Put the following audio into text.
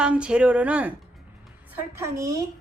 재료로는 설탕이